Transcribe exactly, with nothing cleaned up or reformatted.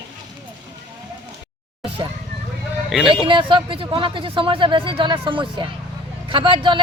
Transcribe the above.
সমস্যা। এখানে এখানে সব কিছু, কোনো কিছু সমস্যা বেশি জলের সমস্যা, খাবার জলে।